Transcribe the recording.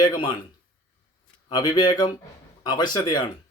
വിവേകമാണ്. അവിവേകം അവശതയാണ്.